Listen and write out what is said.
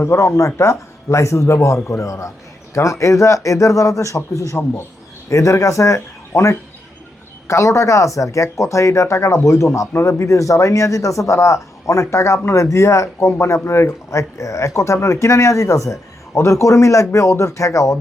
করে অন্য একটা লাইসেন্স ব্যবহার করে ওরা, কারণ এদের দ্বারাতে সব কিছু সম্ভব। এদের কাছে অনেক কালো টাকা আছে আর কি। এক কথায় এটা টাকাটা বৈধ না। আপনারা বিদেশ যারাই নিয়ে যেতেছে তারা অনেক টাকা আপনারা দিয়া কোম্পানি আপনার এক কথায় আপনারা কিনে নিয়ে যেতেছে। ওদের কর্মী লাগবে, ওদের ঠেকা।